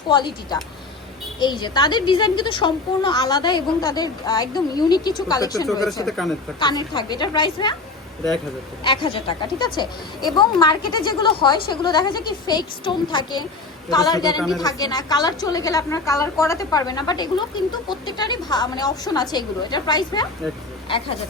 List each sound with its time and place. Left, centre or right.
0.1 s a woman's voice: centre
6.1 s speech: centre
6.6 s a woman's voice: centre
8.8 s a woman's voice: centre